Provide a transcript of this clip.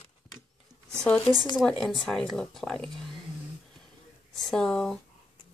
So this is what inside look like. So.